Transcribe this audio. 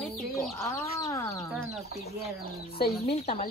Sí. Ah. Entonces nos pidieron 6000 tamalitos.